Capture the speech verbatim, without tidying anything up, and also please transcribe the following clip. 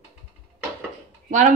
வர.